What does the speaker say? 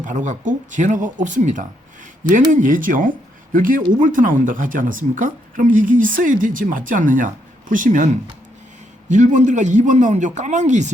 바로 같고 제너가 없습니다. 얘는 얘죠. 여기에 5V 나온다고 하지 않았습니까? 그럼 이게 있어야 되지 맞지 않느냐? 보시면 1번 들어가 2번 나오는 저 까만 게 있어요.